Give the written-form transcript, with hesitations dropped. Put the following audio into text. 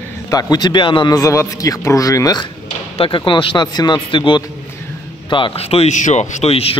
Так, у тебя она на заводских пружинах, так как у нас 16-17 год. Так, что еще? Что еще?